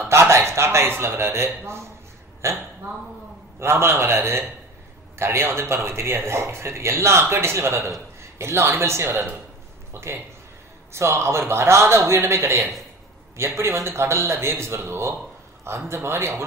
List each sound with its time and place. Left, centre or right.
0.1 s a sound: right
0.4 s speech: right
13.4 s speech: right